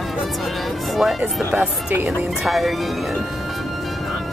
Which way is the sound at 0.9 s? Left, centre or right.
Centre.